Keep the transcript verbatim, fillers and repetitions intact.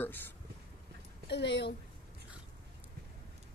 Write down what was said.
Leon.